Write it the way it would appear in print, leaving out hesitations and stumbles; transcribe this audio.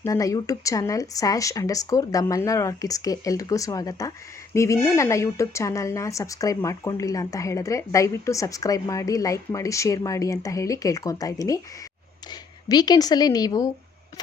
ನನ್ನ YouTube channel /_the Malnar ಆರ್ಕಿಡ್ಸ್ಗೆ ಎಲ್ರಿಗೂ ಸ್ವಾಗತ. ನೀವಿನ್ನೂ ನನ್ನ ಯೂಟ್ಯೂಬ್ ಚಾನಲ್ನ ಸಬ್ಸ್ಕ್ರೈಬ್ ಮಾಡ್ಕೊಂಡಿಲ್ಲ ಅಂತ ಹೇಳಿದ್ರೆ ದಯವಿಟ್ಟು ಸಬ್ಸ್ಕ್ರೈಬ್ ಮಾಡಿ, ಲೈಕ್ ಮಾಡಿ, ಶೇರ್ ಮಾಡಿ ಅಂತ ಹೇಳಿ ಕೇಳ್ಕೊತಾ ಇದ್ದೀನಿ. ವೀಕೆಂಡ್ಸಲ್ಲಿ ನೀವು